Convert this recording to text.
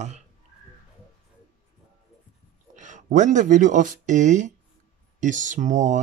When the value of A is small,